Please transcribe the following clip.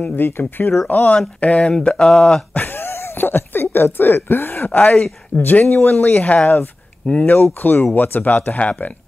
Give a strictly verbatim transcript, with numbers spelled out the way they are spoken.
The computer on, and uh, I think that's it. I genuinely have no clue what's about to happen.